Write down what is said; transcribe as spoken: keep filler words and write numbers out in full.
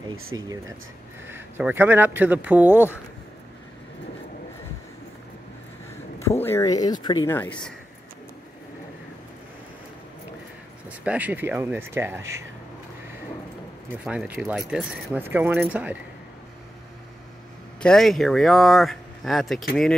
A C units. So we're coming up to the pool. Pool area is pretty nice. So especially if you own this cash, you'll find that you like this. Let's go on inside. Okay, here we are at the community.